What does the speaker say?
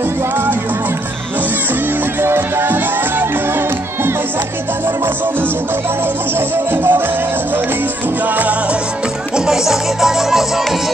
Lo visito cada año, un paisaje tan hermoso, me siento tan orgulloso de poderlo disfrutar. Un paisaje tan hermoso, me siento.